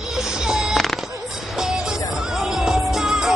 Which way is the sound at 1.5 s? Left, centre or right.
Centre.